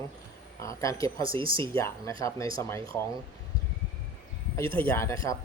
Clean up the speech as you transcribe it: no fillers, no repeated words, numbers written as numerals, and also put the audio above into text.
การเก็บภาษี 4 อย่างนะครับในสมัยของ อยุธยานะครับ